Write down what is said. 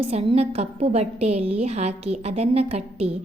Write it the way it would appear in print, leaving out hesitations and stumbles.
ಸಣ್ಣ ಕಪ್ಪು ಬಟ್ಟೆಯಲ್ಲಿ ಹಾಕಿ ಅದನ್ನು ಕಟ್ಟಿ.